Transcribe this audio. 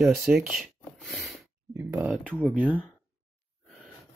À sec, et bah tout va bien.